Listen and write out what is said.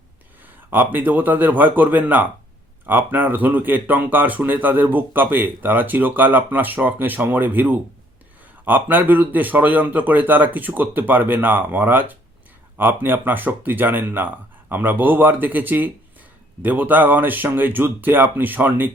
আপনি দেবতাদের ভয় করবেন না। আপনার ধনুকের টঙ্কার শুনে তাদের বুক কাঁপে। তারা চিরকাল আপনার সঙ্গে সমরে ভীরু। আপনার বিরুদ্ধে ষড়যন্ত্র করে তারা কিছু করতে পারবে না। মহারাজ, আপনি আপনার শক্তি জানেন না। আমরা বহুবার দেখেছি দেবতাগণের সঙ্গে যুদ্ধে আপনি স্বর্ণিক।